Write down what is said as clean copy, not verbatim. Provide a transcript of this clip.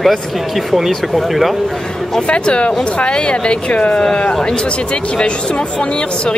Passe? Qui fournit ce contenu-là? En fait, on travaille avec une société qui va justement fournir ce